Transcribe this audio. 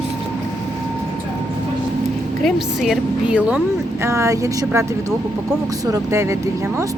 Крем-сир білом, якщо брати від двох упаковок, 49,90.